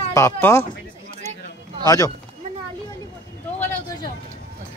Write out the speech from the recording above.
पापा आ जाओ। मनाली वाली बोटिंग दो वाला उधर जाओ।